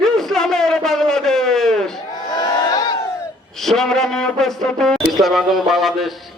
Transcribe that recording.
ইসলামের বাংলাদেশ। সংগ্রামী উপস্থিতি, ইসলামী আন্দোলন বাংলাদেশ।